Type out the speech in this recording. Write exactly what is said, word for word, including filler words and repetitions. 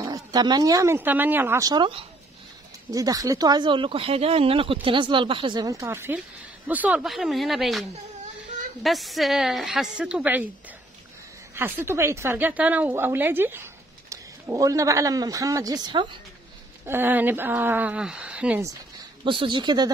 تمانية، من تمانية لعشرة دي دخلته. عايزه أقول لكم حاجة، ان أنا كنت نازله البحر زي ما أنتم عارفين. بصوا هو البحر من هنا باين، بس حسيته بعيد، حسيته بعيد، فرجعت أنا واولادي وقلنا بقى لما محمد يصحى آه نبقى ننزل. بصوا دي كده.